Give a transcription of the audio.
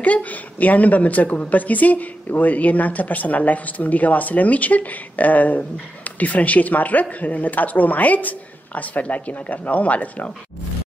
ግን ያንን በምትዘግቡበት ጊዜ የእናንተ personal life ውስጥ እንዲገባ ስለሚችል differentiate ማድረግ፣ ነጣጥሎ ማየት አስፈላጊ ነገር ነው ማለት ነው።